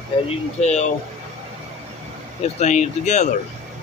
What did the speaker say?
As you can tell, this thing is together.